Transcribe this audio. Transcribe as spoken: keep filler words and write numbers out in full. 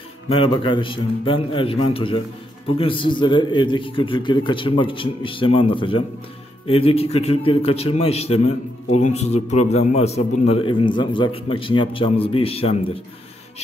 Merhaba kardeşlerim, ben Ercüment Hoca. Bugün sizlere evdeki kötülükleri kaçırmak için işlemi anlatacağım. Evdeki kötülükleri kaçırma işlemi, olumsuzluk, problem varsa bunları evinizden uzak tutmak için yapacağımız bir işlemdir.